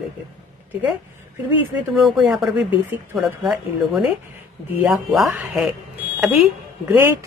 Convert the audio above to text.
लेके, ठीक है। फिर भी इसमें तुम लोगों को यहाँ पर भी बेसिक थोड़ा थोड़ा इन लोगों ने दिया हुआ है। अभी ग्रेट।